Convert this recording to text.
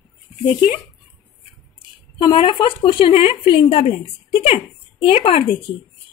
देखिए, हमारा first question है filling the blanks. ठीक है, ए पार्ट देखिए।